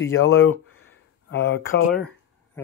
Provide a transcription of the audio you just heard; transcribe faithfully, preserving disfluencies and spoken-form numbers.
Yellow uh, color.